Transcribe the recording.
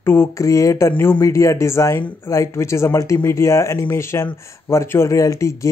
to create a new media design, right, which is a multimedia animation, virtual reality.